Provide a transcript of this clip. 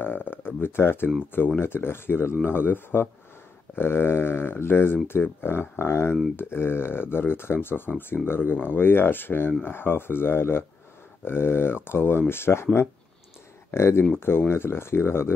بتاعة المكونات الأخيرة اللي أنا هضيفها لازم تبقى عند درجة 55 درجة مئوية عشان أحافظ على قوام الشحمة. ادي المكونات الأخيرة هضيفها.